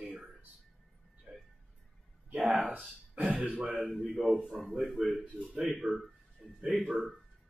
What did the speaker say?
Is. Okay. Gas is when we go from liquid to vapor, and vapor